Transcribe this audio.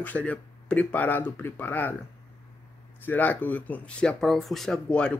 Eu estaria preparado ou preparada? Será que se a prova fosse agora, eu